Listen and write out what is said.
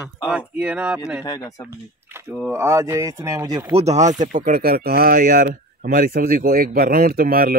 काश्त की है ना आपने? दिखाएगा सब्जी। तो आज इसने मुझे खुद हाथ से पकड़ कर कहा, यार हमारी सब्जी को एक बार राउंड तो मार लो।